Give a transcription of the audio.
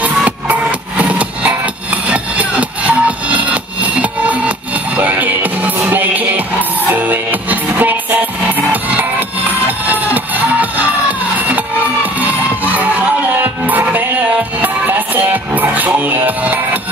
Work it, make it, do it, makes us harder, better, faster, stronger.